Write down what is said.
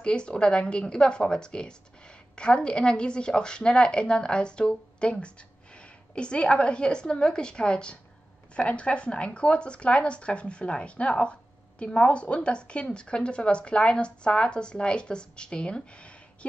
Gehst oder dein Gegenüber vorwärts gehst, kann die Energie sich auch schneller ändern, als du denkst. Ich sehe aber, hier ist eine Möglichkeit für ein Treffen, ein kurzes, kleines Treffen vielleicht. Ne? Auch die Maus und das Kind könnte für was Kleines, Zartes, Leichtes stehen. Hier